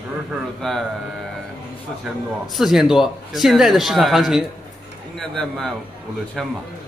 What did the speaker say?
时是在4000多。 4000多，现在的市场行情应该在卖五六千吧。